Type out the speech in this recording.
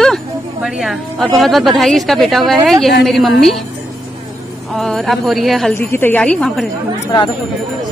बढ़िया। और बहुत बहुत बधाई, इसका बेटा हुआ है। ये है मेरी मम्मी। और अब हो रही है हल्दी की तैयारी। वहाँ पर।